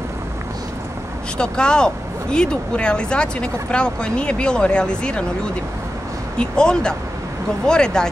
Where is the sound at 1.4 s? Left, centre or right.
Centre.